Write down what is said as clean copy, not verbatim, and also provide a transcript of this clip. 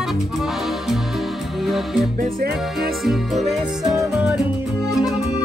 Yo que pensé que sin tu beso moriría.